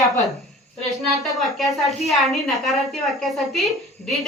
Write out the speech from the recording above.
आपण प्रश्नार्थक वाक्यासाठी आणि नकारार्थी वाक्यासाठी डीड.